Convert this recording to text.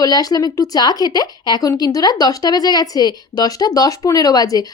চলে আসলাম একটু চা খেতে। এখন কিন্তু রাত 10টা বেজে গেছে, 10টা 10-15 বাজে।